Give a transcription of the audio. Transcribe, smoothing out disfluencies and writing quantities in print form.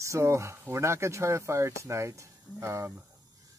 So we're not gonna try a fire tonight.